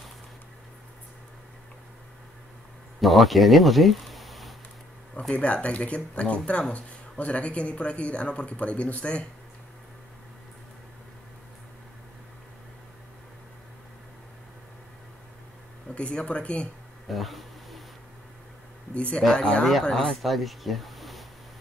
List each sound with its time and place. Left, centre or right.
3.0 s speech: centre
5.3 s speech: left
15.9 s speech: left
17.1 s a sound: centre
18.9 s speech: left
19.8 s speech: centre